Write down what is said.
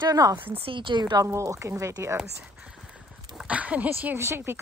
Don't often see Jude on walking videos, and it's usually because